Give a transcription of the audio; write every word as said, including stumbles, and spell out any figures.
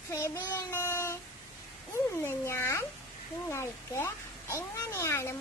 ഫെബിയാണ്. ഇന്ന് ഞാൻ നിങ്ങൾക്ക് എങ്ങനെയാണ്